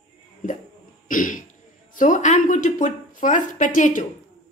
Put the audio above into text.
So I am going to put first potato.